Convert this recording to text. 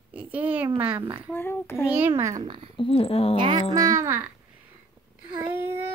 Dear Mama. Welcome. Dear Mama. That Mama.